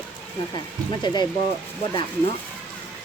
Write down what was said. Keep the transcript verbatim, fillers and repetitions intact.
นะคะ มันจะได้บ่บ่ดำเนาะ